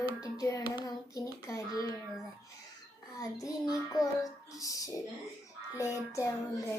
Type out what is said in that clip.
ഇട്ടിട്ട് വേണം നമുക്കിനി കരി എഴുതാൻ. അതിനി കുറച്ച് ലേറ്റാവും.